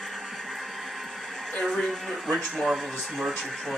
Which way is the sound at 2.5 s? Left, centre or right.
Centre.